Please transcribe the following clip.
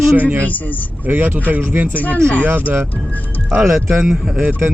Ja tutaj już więcej nie przyjadę, ale ten